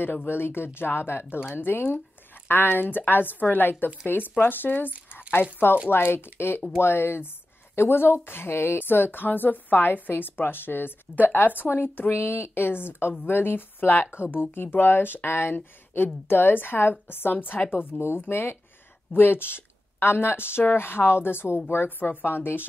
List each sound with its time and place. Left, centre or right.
0.0 s speech: left